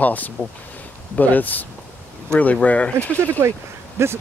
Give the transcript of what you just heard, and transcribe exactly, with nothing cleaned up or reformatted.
Possible, but Right. it's really rare. And specifically, this.